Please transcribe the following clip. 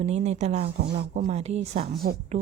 นี้ในตารางของเราก็มาที่ 36 ด้วย